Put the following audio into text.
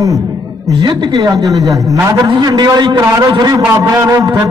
جت کے اج لجائی۔ ناظر جی، جھنڈی والی کرا دیو شروع، بابیاں نوں۔